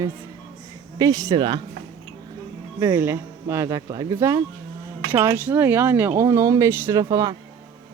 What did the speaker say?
Evet. 5 lira. Böyle bardaklar. Güzel. Çarşıda yani 10-15 lira falan.